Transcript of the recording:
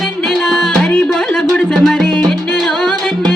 వెన్నెల. గరీబోళ్ళ గుడిసె మరి. వెన్నెలో.